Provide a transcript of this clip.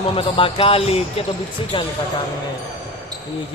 Με τον Μπακάλη και τον Πιτσίκαλη θα κάνουν.